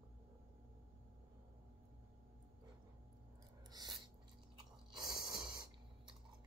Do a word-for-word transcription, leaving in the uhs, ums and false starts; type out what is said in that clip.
(no speech)